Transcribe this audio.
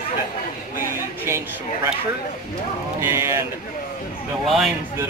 That we changed some pressure, and the lines that